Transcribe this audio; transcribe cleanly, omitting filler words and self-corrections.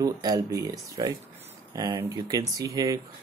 lbs, right? And you can see here.